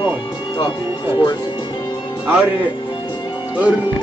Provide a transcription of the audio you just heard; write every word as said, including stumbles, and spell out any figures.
Talk sports. Out of it.